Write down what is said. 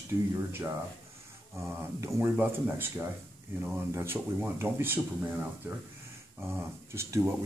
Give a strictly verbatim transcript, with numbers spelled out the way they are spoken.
Do your job. Uh, don't worry about the next guy, you know, and that's what we want. Don't be Superman out there. Uh, just do what we